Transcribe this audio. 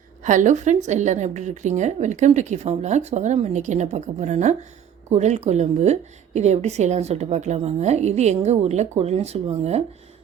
Hello friends, எல்லோரும் எப்படி இருக்கிறீங்க? Welcome to Kifa vlogs. வாங்க, நம்ம இன்றைக்கி என்ன பார்க்க போகிறோன்னா குடல் குழம்பு. இது எப்படி செய்யலாம்னு சொல்லிட்டு பார்க்கலாம் வாங்க. இது எங்கள் ஊரில் குடல்னு சொல்லுவாங்க.